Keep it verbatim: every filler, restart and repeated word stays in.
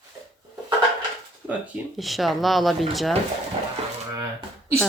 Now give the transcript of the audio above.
Bakayım. İnşallah alabileceğim. İşte.